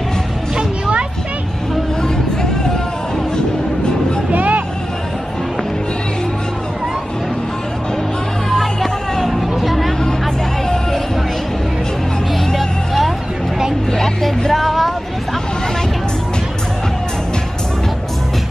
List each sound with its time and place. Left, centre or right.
0.6 s music: right
4.3 s vehicle: right
8.5 s music: centre
9.6 s music: centre
12.5 s vehicle: centre